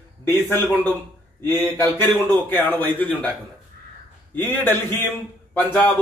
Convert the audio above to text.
Diesel കൊണ്ടും ഈ കൽക്കരി കൊണ്ടും ഒക്കെയാണ് വൈദ്യുതി ഉണ്ടാക്കുന്നത്. ഈ ഡൽഹിയും പഞ്ചാബും.